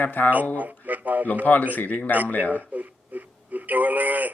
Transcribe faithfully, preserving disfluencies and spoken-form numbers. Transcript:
บเท้า หลวงพ่อฤาษีลิงดำเลยเหรอ ติดตัวเลย